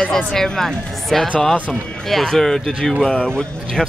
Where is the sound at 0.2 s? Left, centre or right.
Centre.